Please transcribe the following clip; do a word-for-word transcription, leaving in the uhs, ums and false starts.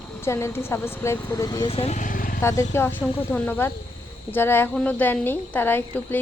চ্যানেলটি সাবস্ক্রাইব করে দিয়েছেন, তাদেরকে অসংখ্য ধন্যবাদ। যারা এখনও দেননি তারা একটু প্লিজ।